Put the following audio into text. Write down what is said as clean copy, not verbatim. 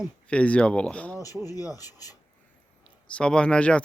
Feyziyab olaq. Yanaşız, yaxşı. Sabah nə gətirir?